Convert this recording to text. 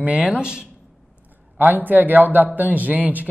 Menos a integral da tangente.